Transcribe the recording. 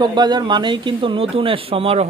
বাজার মানেই কিন্তু নতুনের সমারোহ।